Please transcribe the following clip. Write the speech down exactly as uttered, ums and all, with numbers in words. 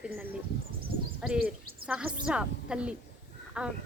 చెప్పిందండి. మరి సహస్ర తల్లి.